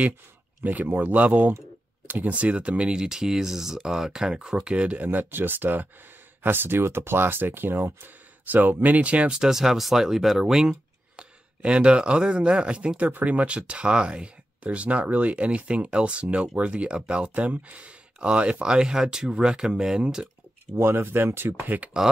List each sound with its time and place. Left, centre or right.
0.7 s speech: right
9.4 s speech: centre
20.7 s speech: right